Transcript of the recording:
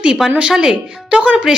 53 সালে তখন।